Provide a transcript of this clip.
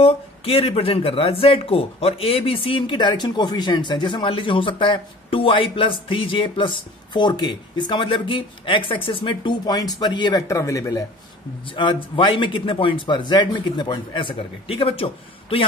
के रिप्रेजेंट कर रहा है z को, और A B C इनकी डायरेक्शन कोएफिशिएंट्स हैं। जैसे मान लीजिए हो सकता है 2i plus 3j plus 4k, इसका मतलब कि x axis में 2 पॉइंट्स पर ये वेक्टर अवेलेबल है, y में कितने पॉइंट्स पर, z में कितने पॉइंट्स पर, ऐसा करके। ठीक है बच्चों, तो यहां।